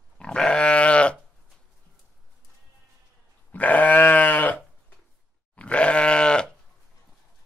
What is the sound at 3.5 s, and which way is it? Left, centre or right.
Goat, centre.